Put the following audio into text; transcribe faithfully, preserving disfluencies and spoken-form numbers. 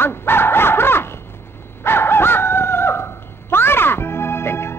Thank you.